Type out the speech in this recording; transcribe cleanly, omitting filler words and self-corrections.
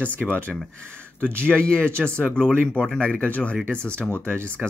के बारे में। तो GIAHS globally important agriculture heritage system होता है, जिसका